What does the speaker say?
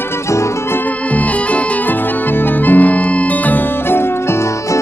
(no speech)